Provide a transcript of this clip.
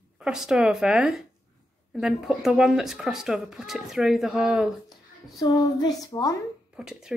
Crossed over, and then put the one that's crossed over, put it through the hole. So this one? Put it through.